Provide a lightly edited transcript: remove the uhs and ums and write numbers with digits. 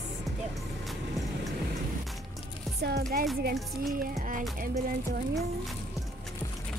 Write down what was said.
There. So guys, you can see an ambulance over here.